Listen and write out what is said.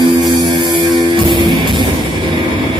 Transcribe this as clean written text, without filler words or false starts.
(no speech)